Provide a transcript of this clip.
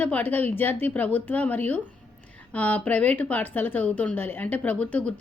పాటుగా విద్యార్థి ప్రభుత్వ మరియు ప్రైవేటు పాఠశాల చదువుతూ ఉండాలి. అంటే ప్రభుత్వ.